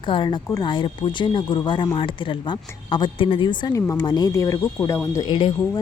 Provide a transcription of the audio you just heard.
ಕಾರಣಕ್ಕೂ ರಾಯರ ಪೂಜೆಯನ್ನು ಗುರುವಾರ ಮಾಡ್ತಿರಲ್ವ, ಅವತ್ತಿನ ದಿವಸ ನಿಮ್ಮ ಮನೆ ದೇವರಿಗೂ ಕೂಡ ಒಂದು ಎಡೆ ಹೂವನ್ನು.